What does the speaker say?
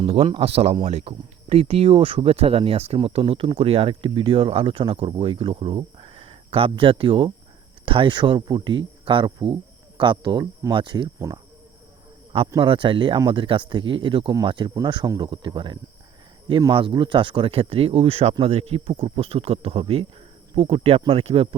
বন্ধুগণ, আসসালামু আলাইকুম। প্রীতি ও শুভেচ্ছা জানিয়ে আজকের মতো নতুন করে আরেকটি ভিডিওর আলোচনা করব। এগুলো হলো কাপ জাতীয় থাই সরপুঁটি, কার্পু, কাতল মাছের পোনা। আপনারা চাইলে আমাদের কাছ থেকে এরকম মাছের পোনা সংগ্রহ করতে পারেন। এই মাছগুলো চাষ করার ক্ষেত্রে অবশ্যই আপনাদের একটি পুকুর প্রস্তুত করতে হবে। পুকুরটি আপনারা কীভাবে